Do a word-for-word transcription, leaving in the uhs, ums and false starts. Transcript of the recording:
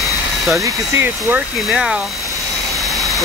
So as you can see, it's working now.